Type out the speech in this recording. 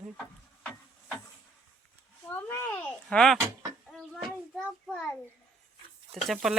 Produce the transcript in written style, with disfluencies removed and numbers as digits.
Mummy. હા. મારી ચપ્પલ. તો ચપ્પલ.